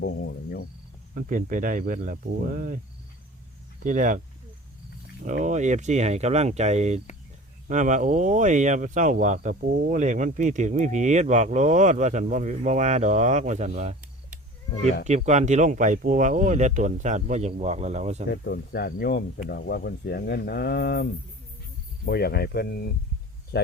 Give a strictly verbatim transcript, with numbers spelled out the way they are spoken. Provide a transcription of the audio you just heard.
บ่ฮู้ล่ะโยม มันเปลี่ยนไปได้เบิดล่ะปู่เอ้ย ที่แรก โอ้ เอฟ ซี ให้กำลังใจมาว่า โอ้ย อย่าเศร้าบอกแต่ปู่เลขมันมีถึงมีผิดบอกโลดว่าสันบ่บ่ว่าดอกว่าสันว่า คลิปคลิปก่อนที่ลงไปปู่ว่าโอ้ยเหลือตนชาติบ่อยากบอกแล้วล่ะว่าสัน แต่ต้นชาติโยมสนอกว่าเพิ่นเสียเงินนำบ่อยากให้เพิ่น